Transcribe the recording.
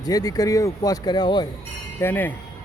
જે દીકરીઓએ ઉપવાસ કર્યા હોય તેને.